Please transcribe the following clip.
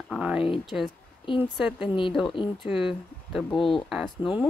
I just insert the needle into the ball as normal.